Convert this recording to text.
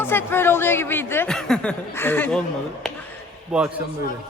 Set böyle oluyor gibiydi. Evet, olmadı. Bu akşam böyle.